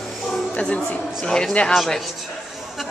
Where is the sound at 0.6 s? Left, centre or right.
Left.